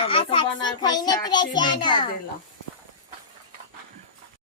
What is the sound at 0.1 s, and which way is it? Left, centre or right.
A child's voice, centre.